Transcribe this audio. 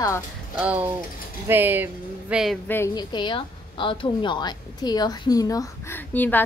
Về những cái thùng nhỏ ấy, thì nhìn vào.